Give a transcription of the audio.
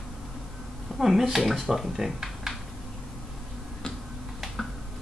What am I missing this fucking thing?